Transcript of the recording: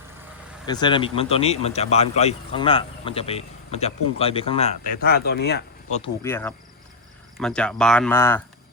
เป็นเซรามิกเหมือนตัวนี้มันจะบานไกลข้างหน้า มันจะพุ่งไกลไปข้างหน้า แต่ถ้าตัวนี้ตัวถูกเนี่ยครับ มันจะบานมา